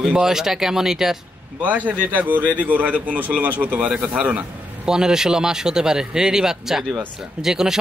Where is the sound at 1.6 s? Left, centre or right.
Right.